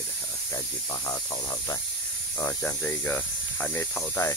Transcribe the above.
赶紧把它套套袋。像这个还没套袋。